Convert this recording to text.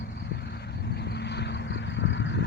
(no speech)